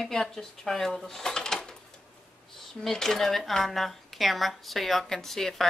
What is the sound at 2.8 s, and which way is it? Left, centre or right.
Speech, centre.